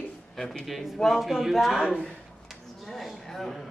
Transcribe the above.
Happy day three to Welcome you back. too. Yeah.